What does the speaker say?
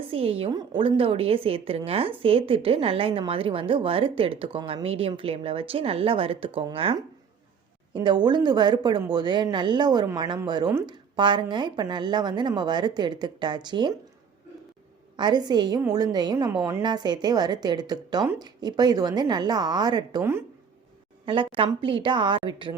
அரிசியையும் உளுந்தோடையே சேர்த்துருங்க. சேர்த்துட்டு நல்லா இந்த மாதிரி வந்து வறுத்து எடுத்துக்கோங்க. மீடியம் ஃப்ளேமில் வச்சு நல்லா வறுத்துக்கோங்க. இந்த உளுந்து வறுப்படும் போது நல்ல ஒரு மணம் வரும். பாருங்கள், இப்போ நல்லா வந்து நம்ம வறுத்து எடுத்துக்கிட்டாச்சு. அரிசியையும் உளுந்தையும் நம்ம ஒன்றா சேர்த்தே வறுத்து எடுத்துக்கிட்டோம். இப்போ இது வந்து நல்லா ஆறட்டும். நல்லா கம்ப்ளீட்டாக ஆற விட்டுருங்க.